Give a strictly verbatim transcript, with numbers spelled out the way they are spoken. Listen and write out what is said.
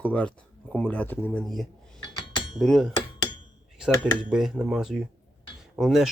Шуруповерт акумуляторний в мене є. Беру фіксатор різьби, намазую. Головне,